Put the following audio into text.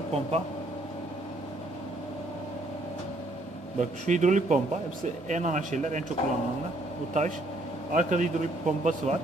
Pompa. Bak şu hidrolik pompa. Hepsi en ana şeyler, en çok kullanılanlar. Bu taş. Arkada hidrolik pompası var.